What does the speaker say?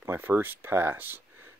My first pass.